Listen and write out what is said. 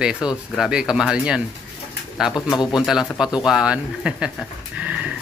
Pesos. Grabe, kamahal niyan. Tapos mapupunta lang sa patukaan.